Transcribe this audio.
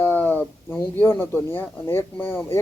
હું ગયો નતો ત્યાં અને એક મેં.